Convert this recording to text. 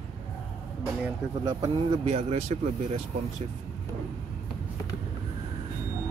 Dibandingkan Vivo 8 ini lebih agresif, lebih responsif.